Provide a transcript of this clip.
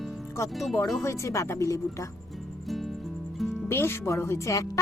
কত বড় হয়েছে বাতাবি লেবুটা, বেশ বড় হয়েছে। একটা।